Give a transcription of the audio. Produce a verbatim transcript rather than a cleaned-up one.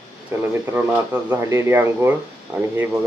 चला मित्रांनो, आता झालेली आंघोळ आणि हे बघा.